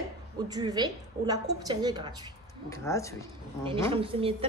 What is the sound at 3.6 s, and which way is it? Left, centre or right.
Speech, centre.